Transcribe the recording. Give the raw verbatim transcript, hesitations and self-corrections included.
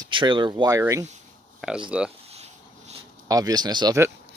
Trailer wiring has the obviousness of it.